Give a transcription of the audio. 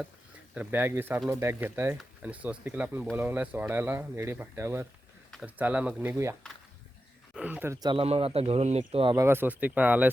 तर बॅग विसरलो, बॅग घेत आहे आणि स्वस्तिकला आपण बोलावलं आहे सोडायला नेडी फाट्यावर. तर चला मग निघूया. तर चला मग आता घरून निघतो. हा बघा, स्वस्तिक पण आलाय.